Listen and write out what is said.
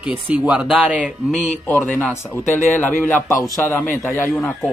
Que si guardare mi ordenanza. Usted lee la Biblia pausadamente, allá hay una